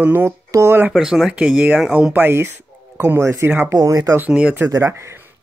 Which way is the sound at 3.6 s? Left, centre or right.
Right.